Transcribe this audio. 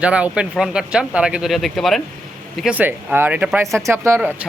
যারা open front কাট চান তারা কিন্তু এটা দেখতে পারেন, ঠিক আছে। আর এটা প্রাইস থাকছে আপনার